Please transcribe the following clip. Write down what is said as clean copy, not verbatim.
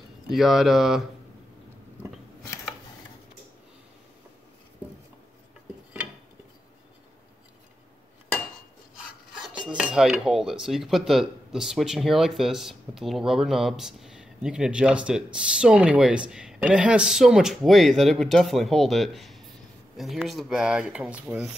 You got so this is how you hold it. So you can put the switch in here like this with the little rubber nubs, and you can adjust it so many ways. And it has so much weight that it would definitely hold it. And here's the bag it comes with.